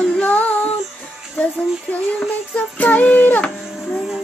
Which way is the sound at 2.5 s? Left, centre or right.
Left.